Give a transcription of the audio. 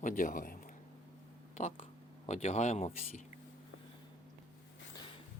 Одягаємо. Так, одягаємо всі.